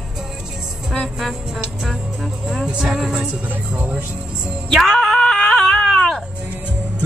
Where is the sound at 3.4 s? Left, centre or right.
Right.